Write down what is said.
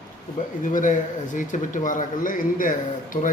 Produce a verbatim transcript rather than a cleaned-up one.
இப்போ இதுவரை சிகிச்சை பெற்று வாராக்களில் எந்த துறை?